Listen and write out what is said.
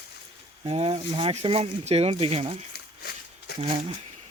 Maximum ചെയ്തുകൊണ്ടിരിക്കുകയാണ്.